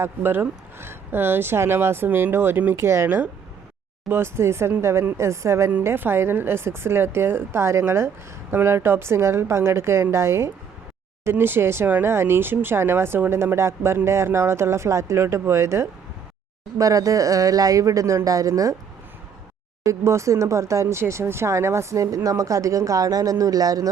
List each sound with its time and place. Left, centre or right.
0.0 s a woman's voice: right
19.8 s a woman's voice: right